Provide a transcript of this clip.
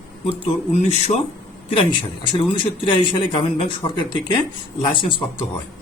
উত্তর 1983 সালে। আসলে 1983 সালে গ্রামীণ ব্যাংক সরকার থেকে লাইসেন্স প্রাপ্ত হয়।